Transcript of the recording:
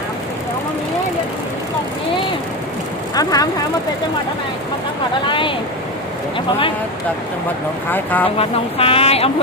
เดี๋ยวมามีเรียกกล่องนี้ เอาถามมาแต่จังหวัดอะไรมาจังหวัดอะไร เอามา จากจังหวัดหนองคายครับ จังหวัดหนองคายอำเภอ